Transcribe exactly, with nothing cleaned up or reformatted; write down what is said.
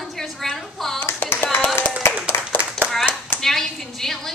Volunteers a round of applause. Good job. All right, now you can gently